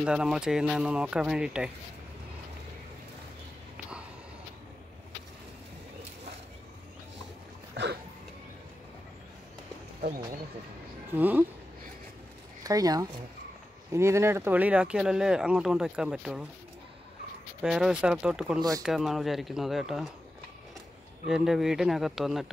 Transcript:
എന്താ നമ്മൾ ചെയ്യുന്നതെന്ന് നോക്കാൻ വേണ്ടിയിട്ടേ. കഴിഞ്ഞാ? ഇനി ഇതിനെടുത്ത് വെളിയിലാക്കിയാലല്ലേ അങ്ങോട്ട് കൊണ്ട് വെക്കാൻ പറ്റുള്ളൂ. വേറെ ഒരു സ്ഥലത്തോട്ട് കൊണ്ടുവയ്ക്കാമെന്നാണ് വിചാരിക്കുന്നത് കേട്ടോ. എന്റെ വീടിനകത്ത് വന്നിട്ട്.